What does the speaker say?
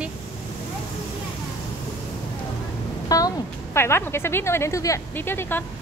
Không, phải bắt một cái xe buýt nữa mới đến thư viện. Đi tiếp đi con.